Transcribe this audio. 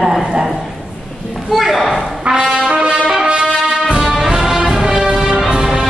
Fújja!